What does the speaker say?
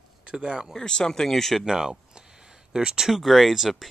to that one. Here's something you should know. There's two grades of